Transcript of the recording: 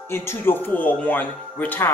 into your 401 retirement.